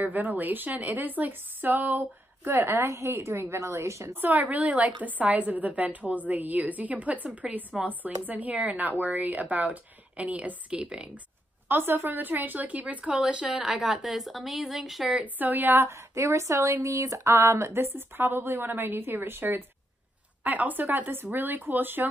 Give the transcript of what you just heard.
Ventilation, it is like so good, and I hate doing ventilation. So I really like the size of the vent holes they use. You can put some pretty small slings in here and not worry about any escaping. Also from the Tarantula Keepers Coalition, I got this amazing shirt. So yeah, they were selling these. This is probably one of my new favorite shirts. I also got this really cool Show